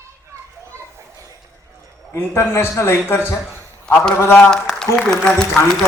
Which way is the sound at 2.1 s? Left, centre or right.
Left.